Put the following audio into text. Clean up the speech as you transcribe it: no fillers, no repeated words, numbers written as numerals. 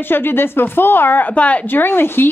I showed you this before, but during the heat